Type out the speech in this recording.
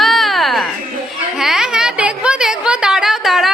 হ্যাঁ হ্যাঁ, দেখবো দেখবো, দাঁড়াও দাঁড়াও।